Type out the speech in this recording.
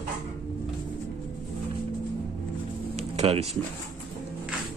Karisma.